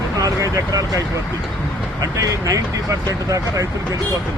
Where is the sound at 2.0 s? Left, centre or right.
Right.